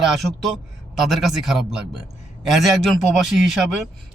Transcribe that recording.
আসক্ত তাদের কাছেই খারাপ লাগবে। অ্যাজ এ একজন প্রবাসী হিসাবে।